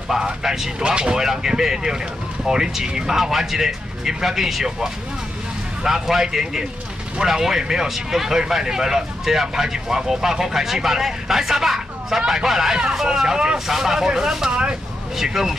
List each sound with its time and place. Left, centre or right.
0.2 s speech: centre